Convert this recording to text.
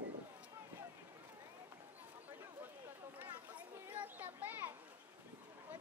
Пойдем вот.